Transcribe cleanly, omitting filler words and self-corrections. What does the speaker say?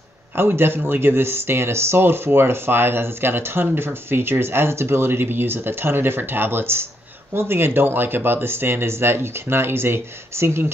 I would definitely give this stand a solid 4 out of 5, as it's got a ton of different features, as its ability to be used with a ton of different tablets. One thing I don't like about this stand is that you cannot use a sinking